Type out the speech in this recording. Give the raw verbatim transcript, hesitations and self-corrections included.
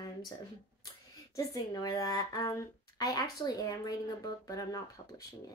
So just ignore that. Um, I actually am writing a book, but I'm not publishing it.